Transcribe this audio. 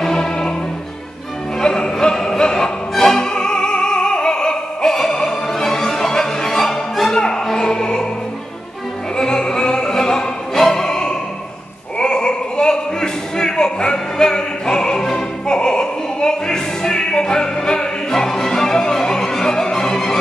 Fortunatissimo per verità, fortunatissimo per verità.